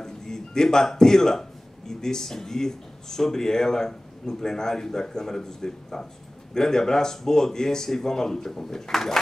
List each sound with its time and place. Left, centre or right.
0.0 s speech: centre